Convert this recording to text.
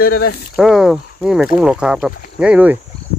เออ นี่แม่กุ้งหลอกคาบครับง่ายเลย